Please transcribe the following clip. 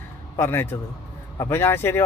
പറഞ്ഞയച്ചത്. അപ്പോൾ ഞാൻ ശരി.